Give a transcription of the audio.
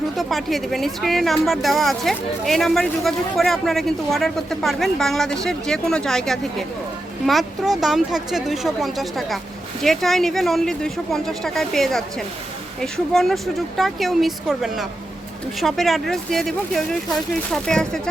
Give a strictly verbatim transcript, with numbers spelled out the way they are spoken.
দ্রুত পাঠিয়ে দিবেন। স্ক্রিনে নাম্বার দেওয়া আছে, এই নাম্বারে যোগাযোগ করে আপনারা কিন্তু অর্ডার করতে পারবেন বাংলাদেশের যে কোনো জায়গা থেকে। মাত্র দাম থাকছে দুইশো পঞ্চাশ টাকা। যেটাই নেবেন অনলি দুইশো পঞ্চাশ টাকায় পেয়ে যাচ্ছেন। এই সুবর্ণ সুযোগটা কেউ মিস করবেন না। শপের অ্যাড্রেস দিয়ে দিব, কেউ যদি সরাসরি শপে আসতে চান।